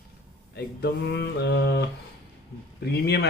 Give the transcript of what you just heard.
एकदम प्रीमियम.